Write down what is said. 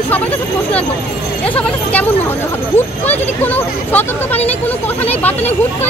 সবার কাছে প্রশ্ন রাখবো, এটা সবার কাছে কেমন মনে হবে? হুট করে যদি কোনো সতর্কবাণী নেই, কোনো কথা নেই, বার্তা নেই, হুট করে।